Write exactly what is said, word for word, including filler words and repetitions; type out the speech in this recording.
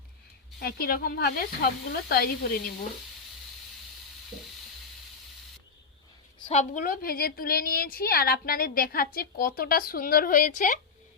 একই রকমভাবে সবগুলো তৈরি করে নেব। সবগুলো ভেজে তুলে নিয়েছি আর আপনাদের দেখাচ্ছি কতটা সুন্দর হয়েছে।